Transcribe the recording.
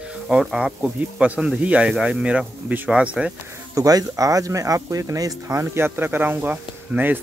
और आपको भी पसंद ही आएगा, ये मेरा विश्वास है। तो गाइज़ आज मैं आपको एक नए स्थान की यात्रा कराऊंगा, नए।